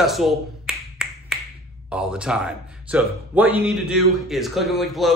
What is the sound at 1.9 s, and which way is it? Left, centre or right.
Speech, centre.